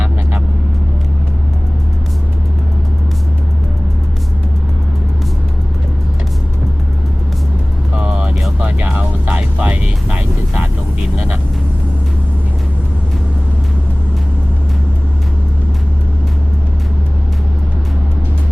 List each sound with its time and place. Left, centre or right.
7.9 s vehicle: centre
8.5 s music: right